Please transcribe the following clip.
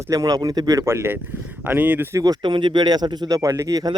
असल्यामुळे आपण इथे बेड पाडले आहेत. आणि दुसरी गोष्ट म्हणजे बेड यासाठी सुद्धा पाडले की एखादा.